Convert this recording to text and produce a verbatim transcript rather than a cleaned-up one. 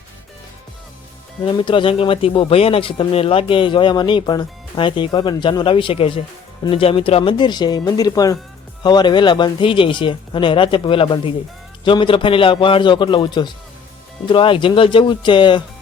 અને મિત્રો, જંગલમાંથી બહુ ભયાનક છે, તમને લાગે જોયામાં નહીં, પણ અહીંથી કોઈ પણ જાનવર આવી શકે છે. અને જ્યાં મિત્રો આ મંદિર છે, એ મંદિર પણ સવારે વહેલા બંધ થઈ જાય છે અને રાતે પણ વહેલા બંધ થઈ જાય. જો મિત્રો, ફાઇનલી આ પહાડ જો કેટલો ઊંચો છે. મિત્રો, આ એક જંગલ જેવું જ છે.